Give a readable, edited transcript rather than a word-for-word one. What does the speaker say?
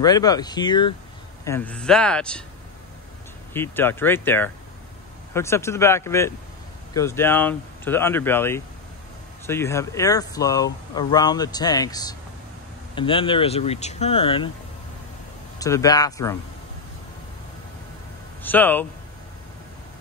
Right about here, and that heat duct right there hooks up to the back of it, goes down to the underbelly. So you have airflow around the tanks, and then there is a return to the bathroom. So